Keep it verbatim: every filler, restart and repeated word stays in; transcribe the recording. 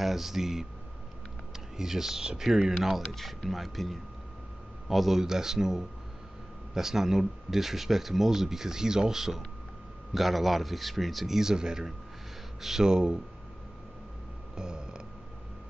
Has the, he's just superior knowledge, in my opinion. Although that's no, that's not no disrespect to Mosley, because he's also got a lot of experience and he's a veteran. So, uh,